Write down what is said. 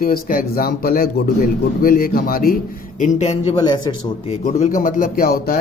हो, इसका एग्जाम्पल है गुडविल। गुडविल एक हमारी इंटेंजिबल एसेट्स होती है। गुडविल का मतलब क्या होता है?